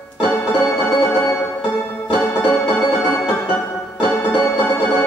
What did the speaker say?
(no speech)